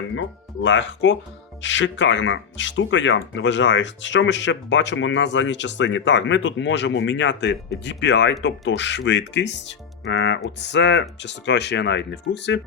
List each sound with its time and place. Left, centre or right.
0.2 s speech: left